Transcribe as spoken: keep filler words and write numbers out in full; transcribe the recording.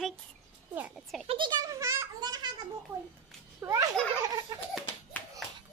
Hurts. Yeah, that's right. I think I'm, ha- I'm gonna have a bukol.